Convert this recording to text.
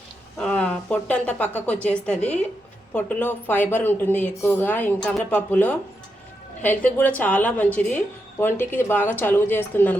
పొట్టు అంతా పక్కకు వచ్చేస్తుంది. పొట్టులో ఫైబర్ ఉంటుంది ఎక్కువగా. ఇంకా పప్పులో హెల్త్కి కూడా చాలా మంచిది, ఒంటికి బాగా చలువ చేస్తుంది.